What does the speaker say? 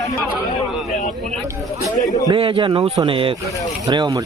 2901 રેવા.